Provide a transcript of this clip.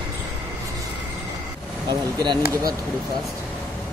अब हल्की रनिंग के बाद थोड़ी फास्ट।